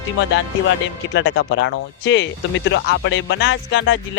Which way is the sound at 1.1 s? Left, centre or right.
Left.